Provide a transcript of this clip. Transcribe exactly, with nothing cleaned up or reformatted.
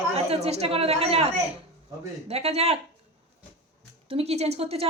আচ্ছা, চেষ্টা করো, দেখা যাক। হবে। দেখা যাক, তুমি কি চেঞ্জ করতে চাও?